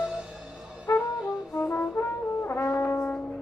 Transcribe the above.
(no speech)